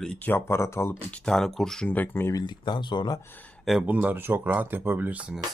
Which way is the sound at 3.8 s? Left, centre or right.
Centre.